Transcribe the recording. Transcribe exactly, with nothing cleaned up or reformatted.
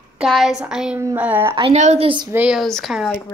Guys, I am, uh, I know this video is kind of like